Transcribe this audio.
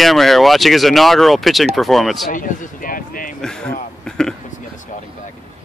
Camera here, watching his inaugural pitching performance. So he does this with Dad's name was Rob. Puts together scouting packages.